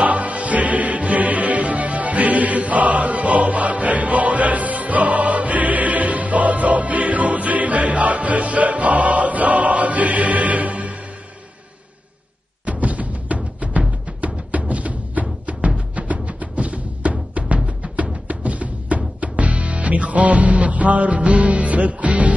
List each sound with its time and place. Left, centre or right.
0.0 s music: right
12.6 s music: right